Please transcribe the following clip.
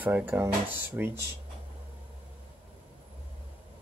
If I can switch.